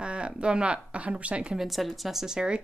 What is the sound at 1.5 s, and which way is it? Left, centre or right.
Speech, centre.